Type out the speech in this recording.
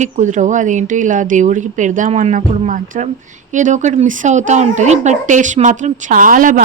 కుదరవు. అదేంటో ఇలా దేవుడికి పెడదాం అన్నప్పుడు మాత్రం ఏదో ఒకటి మిస్ అవుతూ ఉంటుంది. బట్ టేస్ట్ మాత్రం చాలా బాగా.